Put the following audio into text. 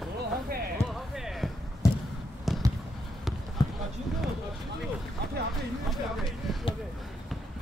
아, 진수, 앞에 있는 앞에.